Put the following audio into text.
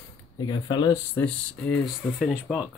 There you go, fellas. This is the finished box.